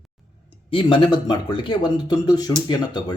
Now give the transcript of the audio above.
ಈ ಮನೆಮದ್ದು ಮಾಡ್ಕೊಳ್ಳಿಕ್ಕೆ ಒಂದು ತುಂಡು ಶುಂಠಿಯನ್ನು ತಗೊಳ್ಳಿ.